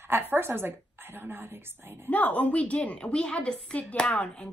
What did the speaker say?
At first I was like, I don't know how to explain it. No, and we didn't. We had to sit down and